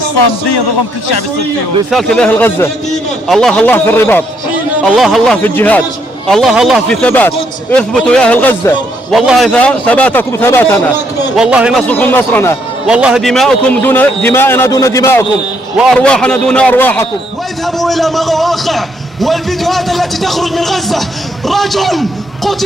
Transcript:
صامدين رغم كل شيء عم بيصير فيهم. رسالتي لأهل غزة: الله الله في الرباط، الله الله في الجهاد، الله الله في ثبات. اثبتوا يا أهل غزة، والله ثباتكم ثباتنا، والله نصركم نصرنا، والله دماؤكم دون دماءنا دون دماءكم، وأرواحنا دون أرواحكم. واذهبوا إلى مواقع والفيديوهات التي تخرج من غزة، رجل قتل.